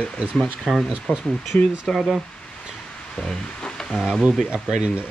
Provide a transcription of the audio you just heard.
As much current as possible to the starter. So we'll be upgrading the